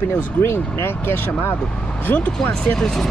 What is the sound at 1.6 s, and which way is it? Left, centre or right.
Speech, centre.